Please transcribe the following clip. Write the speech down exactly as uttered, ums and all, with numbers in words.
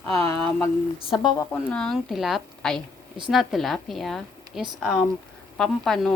Uh, magsabaw ako ng tilap, ay, it's not tilapia, it's um, pampano.